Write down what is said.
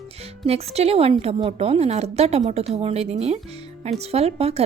ನೆಕ್ಸ್ಟಲ್ಲಿ ಒಂದು ಟೊಮೊಟೊ, ನಾನು ಅರ್ಧ ಟೊಮೊಟೊ ತೊಗೊಂಡಿದ್ದೀನಿ. ಆ್ಯಂಡ್ ಸ್ವಲ್ಪ.